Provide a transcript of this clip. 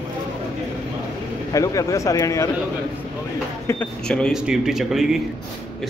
Hello कर दो यार सारे जाने यार। चलो जी, स्टीव टी चक ली।